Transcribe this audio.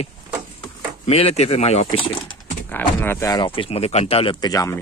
मिळेल ते तर माझ्या ऑफिसचे. काय म्हणणार आता यार, ऑफिसमध्ये कंटाळलो एक जाम मी.